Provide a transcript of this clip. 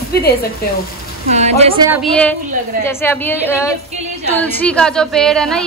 भी दे सकते हो। हाँ, जैसे अब ये, तुलसी का जो पेड़ है ना,